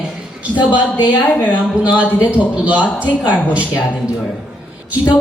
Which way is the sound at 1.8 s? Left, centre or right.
Right.